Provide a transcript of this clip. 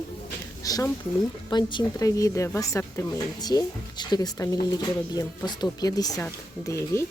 Шампунь Pantene Pro-V в асортименті 400 мл об'єм по 159.